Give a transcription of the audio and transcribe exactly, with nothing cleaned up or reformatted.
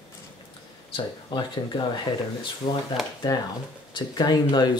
So I can go ahead and let's write that down to gain those.